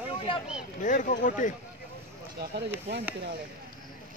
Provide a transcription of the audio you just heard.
ډېر په غوټې. دا خلک پوینټ کې راغله.